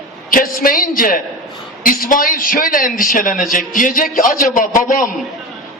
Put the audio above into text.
Kesmeyince İsmail şöyle endişelenecek. Diyecek ki acaba babam